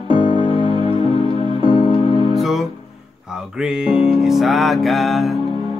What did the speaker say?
So, how great is our God?